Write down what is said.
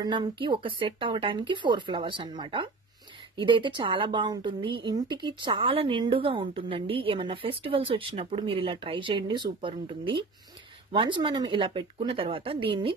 తోరణంకి ఒక సెట్ అవటానికి 4 ఫ్లవర్స్ అన్నమాట. ఇదైతే చాలా బాగుంటుంది, ఇంటికి చాలా నిండుగా ఉంటుందండి. ఏమన్నా ఫెస్టివల్స్ వచ్చినప్పుడు మీరు ఇలా ట్రై చేయండి, సూపర్ ఉంటుంది. వన్స్ మనం ఇలా పెట్టుకున్న తర్వాత దీన్ని